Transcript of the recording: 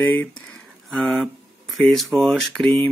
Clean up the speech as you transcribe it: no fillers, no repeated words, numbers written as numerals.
Face wash, cream.